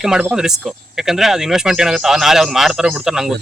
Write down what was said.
ಮಾಡ್ಬೇಕಂದ್ರೆ ರಿಸ್ಕ್. ಯಾಕಂದ್ರೆ ಅದು ಇನ್ವೆಸ್ಟ್ಮೆಂಟ್ ಏನಾಗುತ್ತೆ, ನಾಳೆ ಅವ್ರು ಮಾಡ್ತಾರೋ ಬಿಡ್ತಾರೋ ನಂಗೆ.